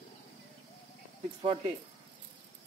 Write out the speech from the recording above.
640.